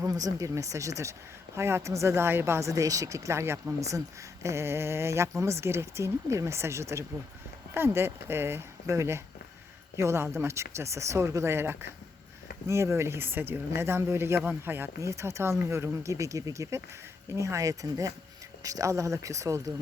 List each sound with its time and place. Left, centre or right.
0.0 s speech: right
15.0 s speech: right